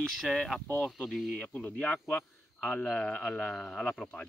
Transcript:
Apporto appunto di acqua alla propaggine.